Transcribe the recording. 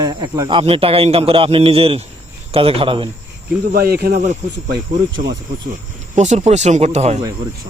1 লাখ। আপনি টাকা ইনকাম করে আপনি নিজের কাজে খাটাবেন। কিন্তু ভাই এখানে আবার প্রচুর ভাই পরিশ্রম আছে, প্রচুর। প্রচুর পরিশ্রম করতে হয়। ভাই পরিশ্রম।